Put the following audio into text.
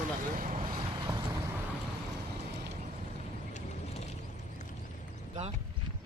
लागलं. 10.